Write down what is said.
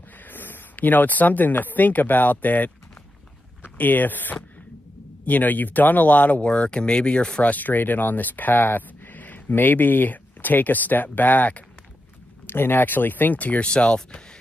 You know, it's something to think about that if, you know, you've done a lot of work and maybe you're frustrated on this path, maybe take a step back and actually think to yourself,